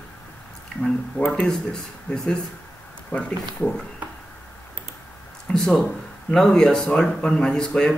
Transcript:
And what is this? This is 44. So now we have solved one magic square.